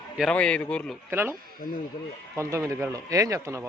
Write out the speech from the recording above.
25 గొర్రెలు. పిల్లలు? 19 పిల్లలు. 19 పిల్లలు. ఏం చెప్తున్నావు?